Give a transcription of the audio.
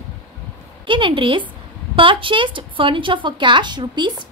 Second entry is purchased furniture for cash rupees.